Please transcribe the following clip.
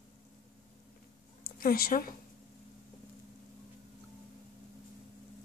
Așa.